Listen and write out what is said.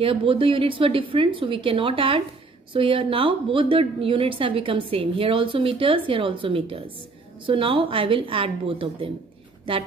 Here both the units were different, so we cannot add. So here now both the units have become same. Here also meters, here also meters. So now I will add both of them. That